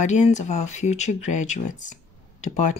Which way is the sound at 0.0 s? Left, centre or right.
Left.